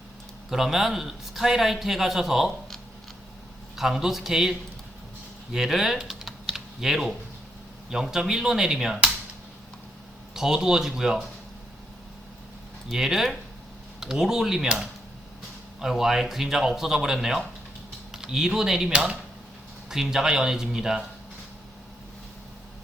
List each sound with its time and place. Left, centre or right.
0.5 s a man's voice: centre
3.8 s speech: centre
5.5 s typing: centre
7.9 s speech: centre
10.3 s speech: centre
12.9 s speech: centre